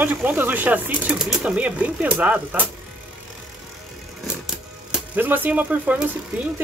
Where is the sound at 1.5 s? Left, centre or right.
Centre.